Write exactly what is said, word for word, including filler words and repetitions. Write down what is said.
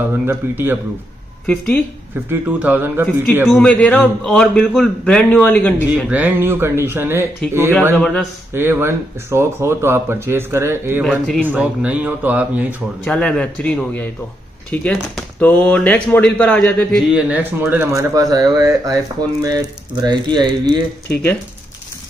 का P T approve. Fifty fifty two thousand का। Fifty to में दे रहा हूँ और बिल्कुल ब्रांड न्यू वाली condition. Brand new condition है। ठीक हो गया, जबरदस्त। ए वन स्टॉक हो तो आप परचेज करें, ए वन स्टॉक नहीं हो तो आप यहीं छोड़ दें। चले, बेहतरीन हो गया ये तो। ठीक है, तो नेक्स्ट मॉडल पर आ जाते हैं फिर। जी, ये नेक्स्ट मॉडल हमारे पास आया हुआ है, आईफोन में वैरायटी आई हुई है। ठीक है।